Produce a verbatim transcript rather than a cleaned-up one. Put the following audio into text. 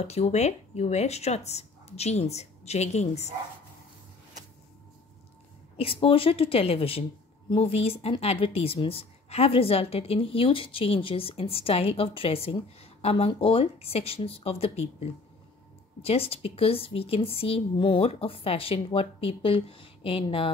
You wear? You wear shorts, jeans, jeggings. Exposure to television, movies and advertisements have resulted in huge changes in style of dressing among all sections of the people. Just because we can see more of fashion, what people in uh,